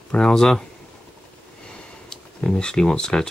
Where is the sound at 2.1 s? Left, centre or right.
Centre.